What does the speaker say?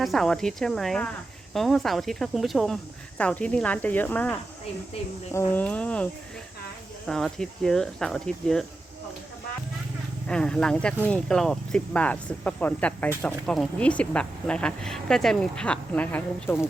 เสาร์อาทิตย์ใช่ไหม ค่ะ อ๋อเสาร์อาทิตย์ค่ะคุณผู้ชมเสาร์อาทิตย์นี่ร้านจะเยอะมาก เต็มเต็มเลย อืม แม่ค้าเยอะ เสาร์อาทิตย์เยอะเสาร์อาทิตย์เยอะ ของชาวบ้าน หลังจากมีกรอบ 10 บาทป้าพรจัดไป 2 กล่อง 20 บาทนะคะ ก็จะมีผักนะคะคุณผู้ชม